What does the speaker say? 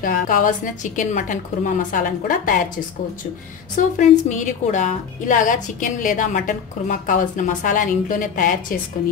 కావాల్సిన chicken mutton kurma మసాలాను కూడా తయారు చేసుకోవచ్చు. సో ఫ్రెండ్స్, మీరు కూడా ఇలాగా చికెన్ లేదా మటన్ కుర్మాకు కావాల్సిన మసాలాని ఇంట్లోనే తయారు చేసుకుని.